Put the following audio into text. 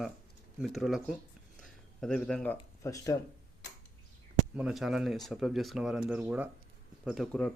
మిత్రులకు, అదేవిధంగా first time మన ఛానల్ని సబ్స్క్రైబ్ చేసుకున్న వారందరూ కూడా ప్రతి ఒక్కరు.